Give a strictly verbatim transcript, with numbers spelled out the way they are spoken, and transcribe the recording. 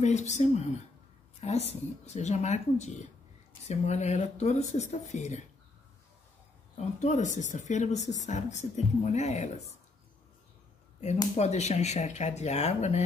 Vez por semana. Assim, você já marca um dia. Você molha ela toda sexta-feira. Então, toda sexta-feira você sabe que você tem que molhar elas. Eu não pode deixar encharcar de água, né?